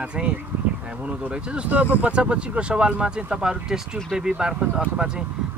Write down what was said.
चाहिँ हुनुहुँदो रहेछ। जस्तो अब बच्चा बच्चीको सवालमा चाहिँ तपाईँहरू test tube baby मार्फत अथवा चाहिँ।